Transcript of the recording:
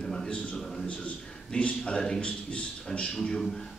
Man ist es oder man ist es nicht. Allerdings ist ein Studium